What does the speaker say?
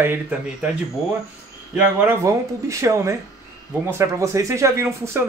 Ele também tá de boa. E agora vamos pro bichão, né? Vou mostrar pra vocês. Vocês já viram funcionando.